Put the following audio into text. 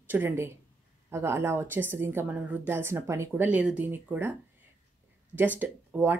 చూడండి, అలా వచ్చేస్తుంది. ఇంకా మనం రుద్దాల్సిన పని కూడా లేదు దీనికి కూడా. Just water.